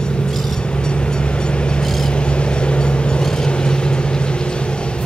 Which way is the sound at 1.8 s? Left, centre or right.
Centre.